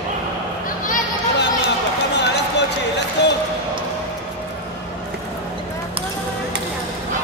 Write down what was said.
Come on, Marco, come on, let's go, G, let's go.